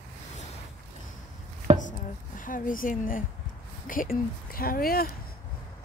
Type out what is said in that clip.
So Harry's in the kitten carrier.